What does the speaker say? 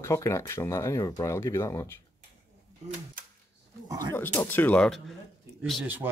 Cocking action on that anyway, Brian, I'll give you that much. It's not too loud. Easiest way.